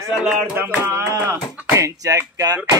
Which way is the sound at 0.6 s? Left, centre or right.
Right.